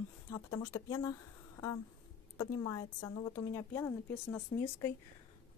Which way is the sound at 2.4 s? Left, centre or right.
Centre.